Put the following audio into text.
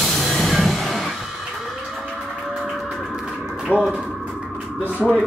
But the swing.